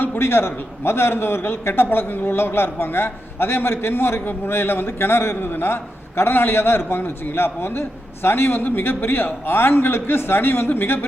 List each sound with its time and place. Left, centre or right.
0.2 s a man's voice: left
4.3 s a man's voice: left
8.6 s a man's voice: left